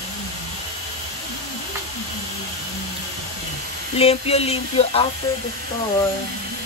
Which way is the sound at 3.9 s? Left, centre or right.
Centre.